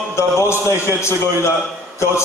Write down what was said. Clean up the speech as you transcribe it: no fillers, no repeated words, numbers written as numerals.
Da Bosna i Hercegovina kao